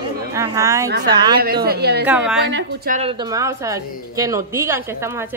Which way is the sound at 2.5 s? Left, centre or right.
Right.